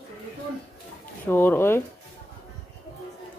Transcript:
Sure, oy.